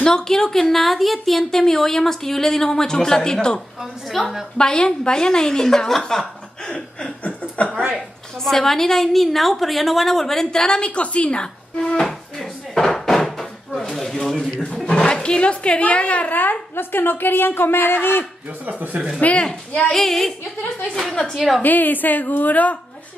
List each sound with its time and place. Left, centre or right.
0.0 s a woman's voice: centre
4.1 s a woman's voice: centre
4.6 s a woman's voice: left
6.0 s chuckle: centre
8.5 s a woman's voice: centre; by 11.5 s left
11.8 s a woman's voice: centre
12.1 s a sound: centre
13.7 s a woman's voice: centre; by 16.3 s left
16.3 s a woman's voice: left
19.2 s speech: left
19.9 s a woman's voice: centre
21.6 s a woman's voice: left